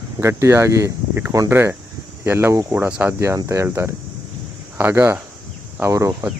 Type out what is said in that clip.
ಗಟ್ಟಿಯಾಗಿ ಇಟ್ಕೊಂಡ್ರೆ ಎಲ್ಲವೂ ಕೂಡ ಸಾಧ್ಯ ಅಂತ ಹೇಳ್ತಾರೆ. ಆಗ ಅವರು.